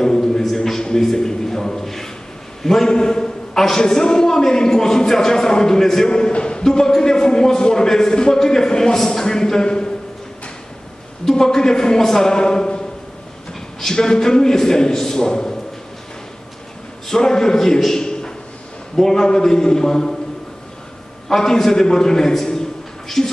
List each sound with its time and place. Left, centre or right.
0.0 s a sound: centre
2.6 s a man's voice: centre
6.0 s a sound: left
6.6 s a man's voice: centre
11.2 s a man's voice: centre
17.1 s a man's voice: centre
21.3 s a man's voice: centre